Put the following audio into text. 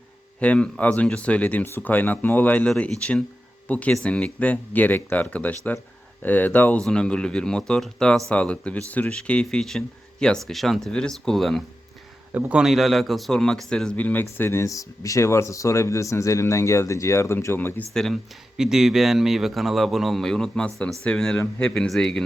hem az önce söylediğim su kaynatma olayları için bu kesinlikle gerekli arkadaşlar. Daha uzun ömürlü bir motor, daha sağlıklı bir sürüş keyfi için yaz kış antifriz kullanın. Bu konuyla alakalı sormak istediğiniz, bilmek istediğiniz bir şey varsa sorabilirsiniz. Elimden geldiğince yardımcı olmak isterim. Videoyu beğenmeyi ve kanala abone olmayı unutmazsanız sevinirim. Hepinize iyi günler.